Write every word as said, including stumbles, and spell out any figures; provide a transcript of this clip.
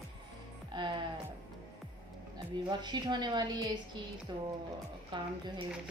आ, अभी वर्कशीट होने वाली है इसकी, तो काम जो है।